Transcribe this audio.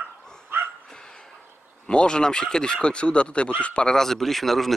Może nam się kiedyś w końcu uda tutaj, bo tu już parę razy byliśmy na różnych